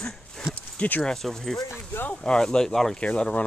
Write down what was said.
Get your ass over here. Where you go? All right, I don't care. Let her run.